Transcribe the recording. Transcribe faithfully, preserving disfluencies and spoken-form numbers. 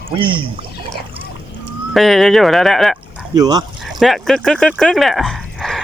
วิ่ เฮ้ยยังอยู่นะเนี่ยเนี่ย อยู่อ่ะ เนี่ยกึกกึกกึกกึกเนี่ย